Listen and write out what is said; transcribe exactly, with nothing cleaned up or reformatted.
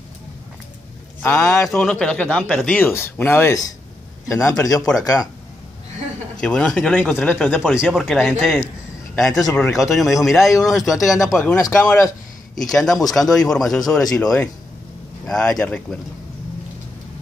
Ah, estos son unos pelados que andaban perdidos una vez. Que andaban perdidos por acá. Que bueno, yo los encontré en los de policía porque la gente, la gente del supermercado Toño me dijo, mira, hay unos estudiantes que andan por aquí unas cámaras y que andan buscando información sobre Siloé. Ah, ya recuerdo.